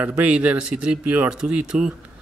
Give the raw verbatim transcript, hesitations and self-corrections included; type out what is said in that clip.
Vader, C tres P O, R dos D dos.